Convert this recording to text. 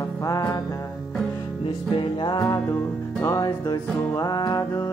Safada, no espelhado, nós dois suados.